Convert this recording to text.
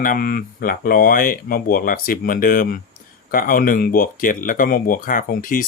นำหลักร้อยมาบวกหลัก10เหมือนเดิม ก็เอา1บวก7แล้วก็มาบวกค่าคงที่